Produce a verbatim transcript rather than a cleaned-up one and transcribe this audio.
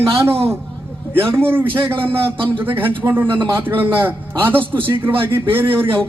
ನಾನು ಎರಡು ಮೂರು ವಿಷಯಗಳನ್ನ ತಮ್ಮ ಜೊತೆಗೆ ಹಂಚಿಕೊಂಡು ನನ್ನ ಮಾತುಗಳನ್ನ ಆದಷ್ಟು ಶೀಘ್ರವಾಗಿ ಬೇರೆಯವರಿಗೆ ಅವಕಾಶ.